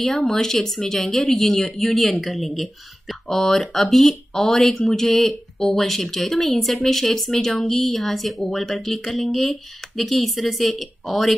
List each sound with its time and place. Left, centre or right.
0.0 s speech: centre